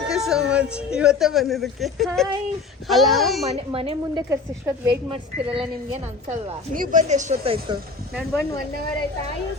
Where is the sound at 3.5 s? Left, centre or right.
Right.